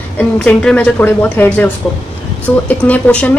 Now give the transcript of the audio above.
And centre में जो थोड़े बहुत हेयर्स है उसको। सो इतने पोर्शन में।